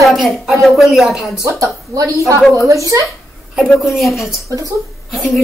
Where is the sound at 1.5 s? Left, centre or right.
Right.